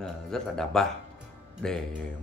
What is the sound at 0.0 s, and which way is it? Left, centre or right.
Speech, centre.